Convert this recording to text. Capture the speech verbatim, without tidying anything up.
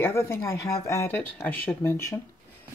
The other thing I have added, I should mention,